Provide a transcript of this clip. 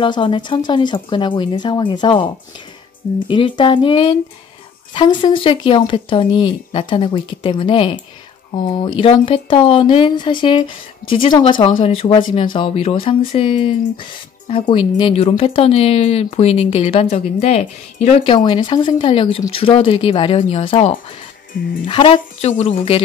선에 천천히 접근하고 있는 상황에서 일단은 상승 쐐기형 패턴이 나타나고 있기 때문에 이런 패턴은 사실 지지선과 저항선이 좁아지면서 위로 상승하고 있는 이런 패턴을 보이는 게 일반적인데, 이럴 경우에는 상승 탄력이 좀 줄어들기 마련이어서 하락 쪽으로 무게를